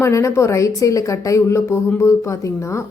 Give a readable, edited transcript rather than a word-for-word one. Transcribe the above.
நம்ம நினைப்போம் ரைட் சைடில் கட்டாகி உள்ளே போகும்போது பார்த்தீங்கன்னா